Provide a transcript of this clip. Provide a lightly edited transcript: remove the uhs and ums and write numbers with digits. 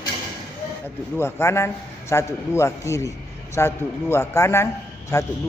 1, 2 kanan, 1, 2 kiri, 1, 2 kanan, 1, 2.